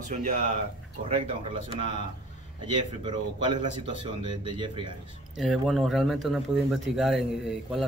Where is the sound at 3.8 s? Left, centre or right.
Centre.